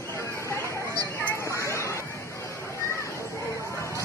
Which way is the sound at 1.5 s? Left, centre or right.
Left.